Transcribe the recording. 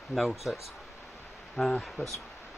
No, so it's